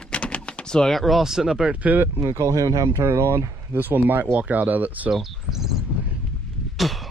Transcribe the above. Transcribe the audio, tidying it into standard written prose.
So I got Ross sitting up there at the pivot. I'm gonna call him and have him turn it on. This one might walk out of it, so.